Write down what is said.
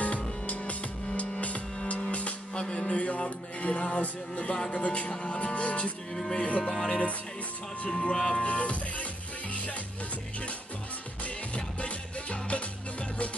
I'm in New York making house in the back of a cab. She's giving me her body to taste, touch and grab. Feeling a cliche, taking a bus, big cap, yellow cap, and America.